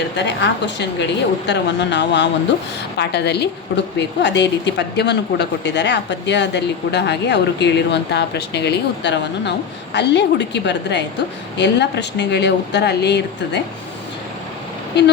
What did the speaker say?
ಇರ್ತಾರೆ. ಆ ಕ್ವಶನ್ಗಳಿಗೆ ಉತ್ತರವನ್ನು ನಾವು ಆ ಒಂದು ಪಾಠದಲ್ಲಿ ಹುಡುಕಬೇಕು. ಅದೇ ರೀತಿ ಪದ್ಯವನ್ನು ಕೂಡ ಕೊಟ್ಟಿದ್ದಾರೆ. ಆ ಪದ್ಯದಲ್ಲಿ ಕೂಡ ಹಾಗೆ ಅವರು ಕೇಳಿರುವಂತಹ ಪ್ರಶ್ನೆಗಳಿಗೆ ಉತ್ತರವನ್ನು ನಾವು ಅಲ್ಲೇ ಹುಡುಕಿ ಬರೆದ್ರೆ ಆಯಿತು. ಎಲ್ಲ ಪ್ರಶ್ನೆಗಳ ಉತ್ತರ ಅಲ್ಲೇ ಇರ್ತದೆ. ಇನ್ನು.